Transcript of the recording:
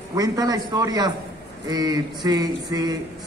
Cuenta la historia, se